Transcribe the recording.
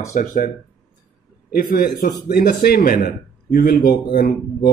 Must have said. If so, in the same manner, you will go and go.